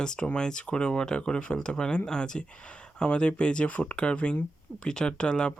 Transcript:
Customise করে order করে ফেলতে পারেন আজই। আমাদের পেজে ফুড কার্ভিং, পিঠার ডালা।